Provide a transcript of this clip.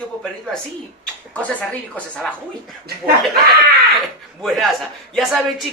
Perdido así. Cosas arriba y cosas abajo. Uy, buenaza. Ya saben, chicos.